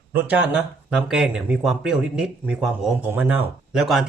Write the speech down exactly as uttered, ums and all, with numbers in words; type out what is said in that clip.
รสชาตินะ น้ำแกงเนี่ยมีความเปรี้ยวนิดๆ มีความหอมของมะนาว แล้วการ